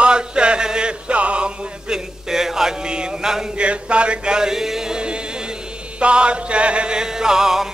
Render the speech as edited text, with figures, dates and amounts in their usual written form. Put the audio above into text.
शहर शाम बिनते अली नंगे सर गई, ता शहर शाम।